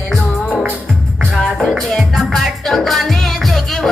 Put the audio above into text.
రాజు చేత పట్టుకొని దిగి.